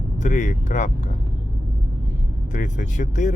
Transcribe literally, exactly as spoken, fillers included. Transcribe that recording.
три крапка тридцять чотири.